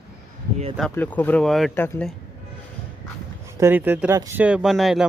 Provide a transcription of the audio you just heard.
हे आता आपलं खोबरं वाळत टाकलंय. तर इथं द्राक्ष बनायला.